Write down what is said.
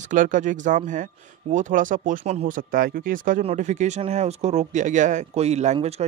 Clerk का जो exam है वो थोड़ा सा पोस्टपोन हो सकता है, क्योंकि इसका जो नोटिफिकेशन है उसको रोक दिया गया है। कोई लैंग्वेज का।